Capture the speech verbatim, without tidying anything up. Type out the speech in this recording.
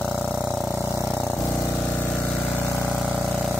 (no speech)